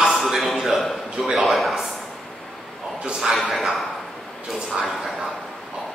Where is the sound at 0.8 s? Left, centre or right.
Centre.